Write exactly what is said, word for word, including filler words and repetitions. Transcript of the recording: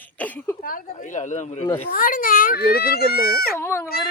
கையில அழுதாம. எடுக்கிறதுக்கு என்ன? அம்மா அங்க பாரு.